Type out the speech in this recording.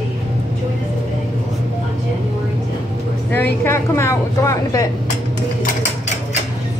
No, you can't come out. We'll go out in a bit.